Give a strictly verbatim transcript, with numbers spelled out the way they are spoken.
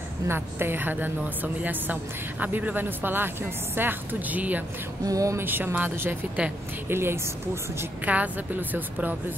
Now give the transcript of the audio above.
Na terra da nossa humilhação. A Bíblia vai nos falar que um certo dia, um homem chamado Jefté, ele é expulso de casa pelos seus próprios